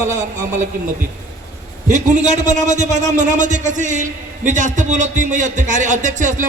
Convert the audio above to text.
आम्हाला किंमत येईल. हे गुणगाठ मनामध्ये, माझ्या मनामध्ये कसे येईल? मी जास्त बोलत नाही, मी अध्यक्ष असल्या.